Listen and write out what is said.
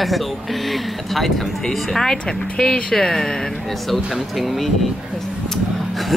So big. A Thai temptation. Thai temptation. They're so tempting me.